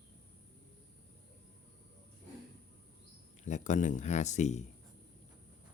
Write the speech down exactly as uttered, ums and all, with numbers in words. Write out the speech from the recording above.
และก็หนึ่งห้าสี่